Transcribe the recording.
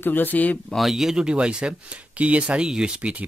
की वजह से ये जो डिवाइस है कि ये सारी यूएसपी थी।